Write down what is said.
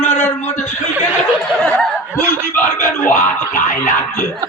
মধ্যে শুয়ে বুঝতে পারবেন ওয়াজ গায়ে লাগছে।